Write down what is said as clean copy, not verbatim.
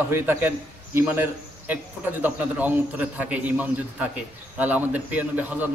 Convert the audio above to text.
হয়ে থাকেন, ইমানের এক ফোঁটা যদি আপনাদের অন্তরে থাকে, ইমান যদি থাকে, তাহলে আমাদের প্রিয় নবী হযরত।